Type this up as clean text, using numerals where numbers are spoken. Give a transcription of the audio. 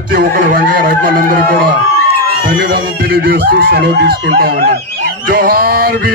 ప్రతి ఒక్కరు రంగా అభిమానులందరూ కూడా ధన్యవాదాలు తెలియజేస్తూ సెలవు తీసుకుంటా ఉన్నాం. జోహార్.